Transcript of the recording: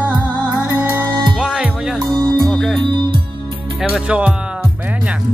Quá hay mọi nhá. Ok, em sẽ cho bé nhạc.